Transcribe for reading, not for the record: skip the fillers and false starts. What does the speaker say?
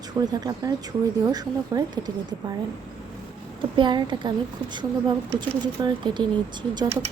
ছুরি থাকলে আপনারা ছুরি দিয়েও সুন্দর করে কেটে নিতে পারেন। তো পেয়ারাটাকে আমি খুব সুন্দরভাবে কুচি কুচি করে কেটে নিচ্ছি। যত।